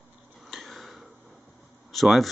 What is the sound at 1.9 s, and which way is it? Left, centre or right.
Speech, centre.